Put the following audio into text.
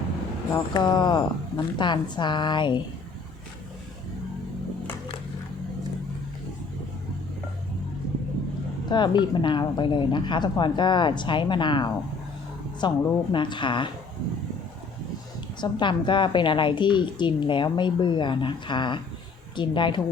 แล้วก็น้ำตาลทราย ก็บีบมะนาวลงไปเลยนะคะสมพรก็ใช้มะนาว2ลูกนะคะ ส้มตำก็เป็นอะไรที่กินแล้วไม่เบื่อนะคะ กินได้ทุก